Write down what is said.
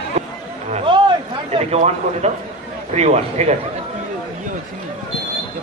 হ্যাঁ, এদিকে 1 করে দাও, 3-1, ঠিক আছে।